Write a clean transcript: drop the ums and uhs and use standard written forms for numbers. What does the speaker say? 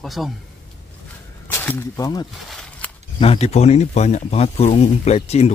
Kosong. Tinggi banget. Nah, di pohon ini banyak banget burung pleci.